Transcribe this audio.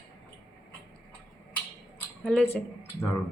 ভালো হয়েছে। দারুণ।